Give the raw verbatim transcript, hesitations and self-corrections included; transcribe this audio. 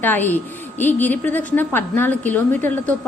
ఉంటాయి. ఈ గిరి ప్రదక్షిణ పద్నాలుగు కిలోమీటర్లతో.